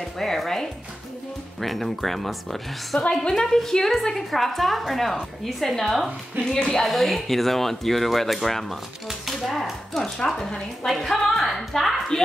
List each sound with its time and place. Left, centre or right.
0.2 s a woman's voice: centre
3.0 s a woman's voice: centre
6.5 s speech: centre
6.8 s a woman's voice: centre
9.2 s a sound: centre
9.9 s a woman's voice: centre
12.1 s speech: centre